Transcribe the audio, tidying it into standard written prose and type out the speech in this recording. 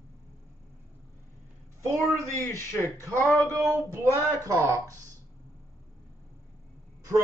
For the Chicago Blackhawks,